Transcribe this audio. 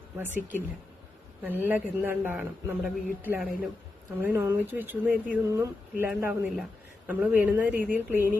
വസിക്കില്ല. നല്ല ഗന്ധം ഉണ്ടാകണം നമ്മുടെ വീട്ടിലാണേലും. നമ്മൾ നോൺ വെജ് വെച്ചു എന്ന് കരുതി ഇതൊന്നും ഇല്ലാണ്ടാവുന്നില്ല. നമ്മൾ വേണ്ടുന്ന രീതിയിൽ ക്ലീനിങ്.